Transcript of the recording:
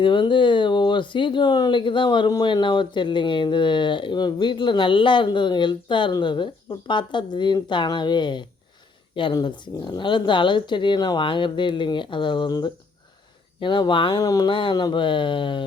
இது வந்து ஒவ்வொரு சூழ்நிலைக்கு தான் வருமோ என்னவோ தெரியலிங்க. இந்த வீட்டில் நல்லா இருந்ததுங்க, ஹெல்த்தாக இருந்தது. இப்போ பார்த்தா திடீர்னு தானாகவே இறந்துருச்சுங்க. அதனால் இந்த அழகு செடியை நான் வாங்குறதே இல்லைங்க. அதை வந்து ஏன்னா வாங்கினோம்னா நம்ம.